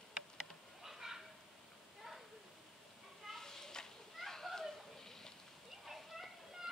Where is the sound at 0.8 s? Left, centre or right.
Centre.